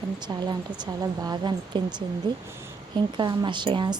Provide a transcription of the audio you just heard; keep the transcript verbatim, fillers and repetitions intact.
కానీ చాలా అంటే చాలా బాగా అనిపించింది. ఇంకా మా శ్రేయాన్స్.